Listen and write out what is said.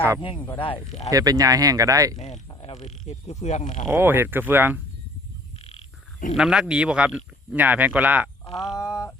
ครับ แห้งก็ได้ เฮ็ดเป็นหญ้าแห้งก็ได้ แม่นครับเอาไปเฮ็ดคือเฟืองนะครับ โอ้เห็ดกระเฟือง น้ำหนักดีบ่ครับหญ้าแพงโกล่า อ่า